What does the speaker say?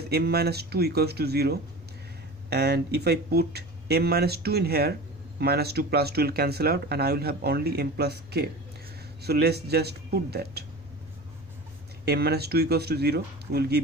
M minus 2 equals to 0, and if I put m minus 2 in here, minus 2 plus 2 will cancel out and I will have only m plus k. So let's just put that m minus 2 equals to 0 will give.